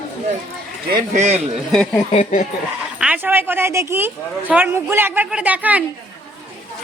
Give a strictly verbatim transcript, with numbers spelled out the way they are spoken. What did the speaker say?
Train fail. আর সবাই কোথায় দেখি, সবার মুখগুলো একবার করে দেখান।